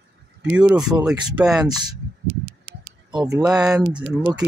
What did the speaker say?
Beautiful expanse of land and looking.